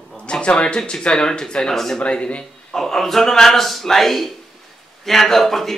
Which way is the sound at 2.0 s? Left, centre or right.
Left.